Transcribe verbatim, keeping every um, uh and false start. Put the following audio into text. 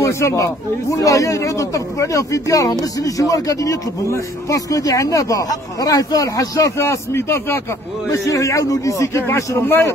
ان شاء الله. والله يا نعودوا نطبطبوا عليهم في ديارهم، مش les joueurs قاعدين يطلبوا، parce que هذه عنابه راهي فيها الحجار، فيها سميده، فيها هكا، ماشي يروحوا يعاونوا les équipes عشرة ملاير.